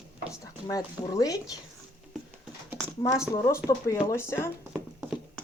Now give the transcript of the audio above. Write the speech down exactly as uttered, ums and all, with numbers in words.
Ось так мед бурлить. Масло розтопилося.